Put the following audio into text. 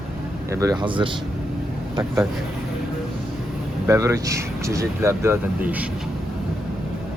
Yani böyle hazır. Tak tak. Beverage içeceklerde zaten değişik.